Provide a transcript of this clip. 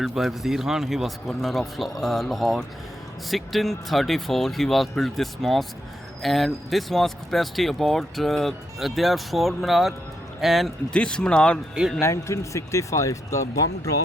Built by Wazir Khan. He was governor of Lahore. 1634 he was built this mosque, and this mosque capacity about there are four minar, and this minar in 1965 the bomb drop.